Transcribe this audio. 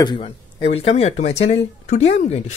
Everyone, I welcome you to my channel. Today I am going to